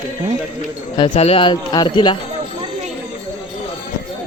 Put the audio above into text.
चालेल आरतीला.